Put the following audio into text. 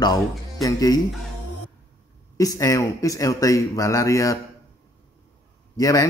Độ trang trí XL, XLT và Lariat. Giá bán.